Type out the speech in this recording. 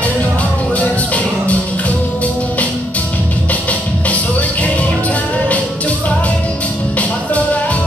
And always being cool. So it came time to fight. I thought I